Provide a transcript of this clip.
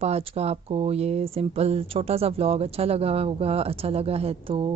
आज का आपको ये सिंपल छोटा सा व्लॉग अच्छा लगा होगा। अच्छा लगा है तो।